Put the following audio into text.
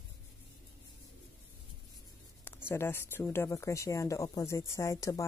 So that's 2 double crochet on the opposite side to